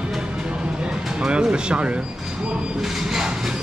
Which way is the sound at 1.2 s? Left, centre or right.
Right.